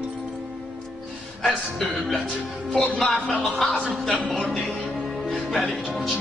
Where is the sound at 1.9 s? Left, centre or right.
Centre.